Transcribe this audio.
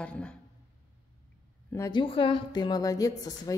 Надюха, ты молодец со своей.